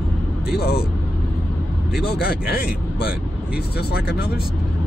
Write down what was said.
D'Lo got game, but he's just like another.